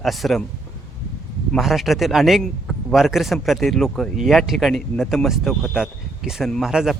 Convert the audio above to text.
आश्रम. महाराष्ट्रातील अनेक वारकरी संप्रदायातील लोक या ठिकाणी नतमस्तक होतात. किसन महाराज.